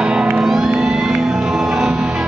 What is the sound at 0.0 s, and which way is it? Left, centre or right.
Music, centre.